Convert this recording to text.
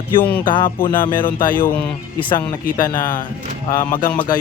Yung kahapon na meron tayong isang nakita na magang-maga.